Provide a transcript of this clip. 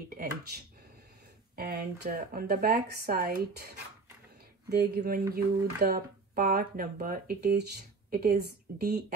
Inch. And on the back side they given you the part number. It is DH.